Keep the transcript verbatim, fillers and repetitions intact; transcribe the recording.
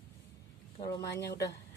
Kalau manya udah.